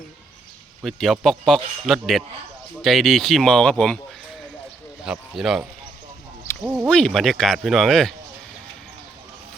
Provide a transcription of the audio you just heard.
ก๋วยเตี๋ยวป๊อกป๊อกรสเด็ด ใจดีขี้เมาครับผม ครับพี่น้อง โอ้ยบรรยากาศพี่น้องเอ้ย